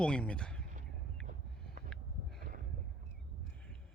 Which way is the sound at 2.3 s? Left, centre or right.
Right.